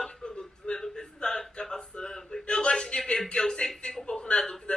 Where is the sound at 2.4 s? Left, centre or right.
Left.